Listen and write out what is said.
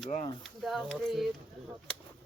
Да. Да, привіт.